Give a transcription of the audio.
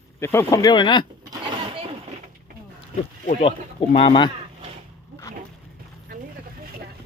เดี๋ยวเพิ่มความเร็วหน่อยนะ โอ้โห มา มา อันนี้เราก็พูดละ